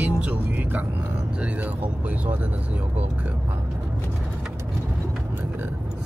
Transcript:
新竹渔港啊，这里的红皮沙真的是有够可怕的，那个。